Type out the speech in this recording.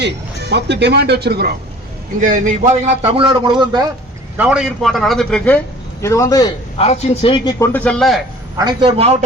10 demand வச்சிருக்கிறோம். இங்க இன்னைக்கு பாத்தீங்கன்னா தமிழ்நாடு முழுவதும் இந்த கவன ஈர்ப்பு நடந்துட்டு இருக்கு. இது வந்து அரசின் செவிக்கு கொண்டு செல்ல அனைத்து மாவட்ட.